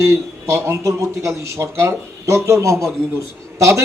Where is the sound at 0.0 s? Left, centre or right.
Right.